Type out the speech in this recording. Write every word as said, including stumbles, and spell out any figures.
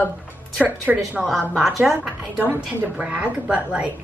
Tra- traditional uh, matcha. I don't tend to brag, but like